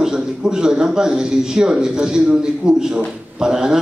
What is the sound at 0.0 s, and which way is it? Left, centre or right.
A man's voice, centre.